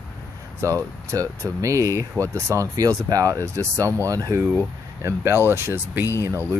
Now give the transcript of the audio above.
So to me, what the song feels about is just someone who embellishes being a